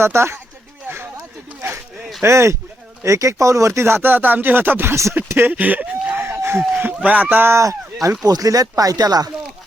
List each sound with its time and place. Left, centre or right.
0.0 s speech: right
2.2 s speech: right
8.2 s speech: right